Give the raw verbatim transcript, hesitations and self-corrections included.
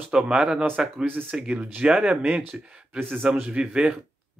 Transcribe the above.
Tomar a nossa cruz e segui-lo. Diariamente precisamos viver.